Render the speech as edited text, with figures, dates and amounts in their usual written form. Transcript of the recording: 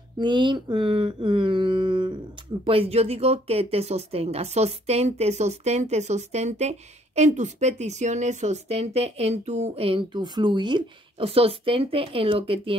Y pues yo digo que te sostenga, sostente, sostente, sostente en tus peticiones, sostente en tu fluir, sostente en lo que tienes.